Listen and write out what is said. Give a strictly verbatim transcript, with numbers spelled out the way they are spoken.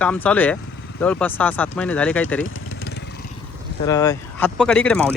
काम चालू आहे, जवळपास सहा सात महिने झाले काहीतरी. तर अं, हात पकड इकडे माऊली.